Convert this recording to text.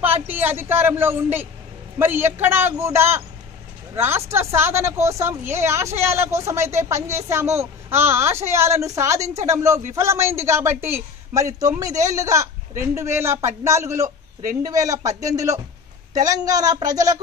Party అధికారంలో ఉండి మరి ఎక్కడా కూడా రాష్ట్ర సాధన కోసం ఏ ఆశయాల కోసమైతే పనిచేశామో ఆ ఆశయాలను సాధించడంలో విఫలమైంది. కాబట్టి మరి 9 ఏళ్లుగా 2014లో 2018లో తెలంగాణ ప్రజలకు.